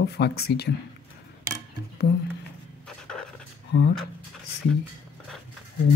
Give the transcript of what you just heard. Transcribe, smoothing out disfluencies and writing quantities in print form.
Of oxygen. இப்போ RCO.